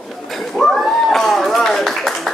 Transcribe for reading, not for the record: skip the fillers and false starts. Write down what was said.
All right.